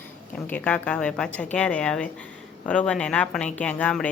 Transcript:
કેમ કે કાકા હવે પાછા ક્યારે આવે, બરોબર ને? આપણે ક્યાં ગામડે.